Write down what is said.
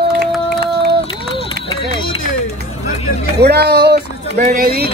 Jurados, veredicto.